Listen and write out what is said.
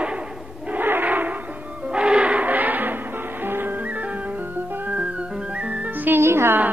ဆင်ကြီးဟာ။